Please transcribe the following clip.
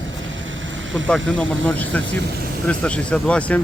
Контактний номер 067 362 7.